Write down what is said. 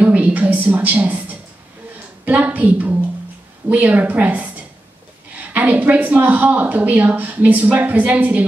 Minority close to my chest. Black people, we are oppressed. And it breaks my heart that we are misrepresented in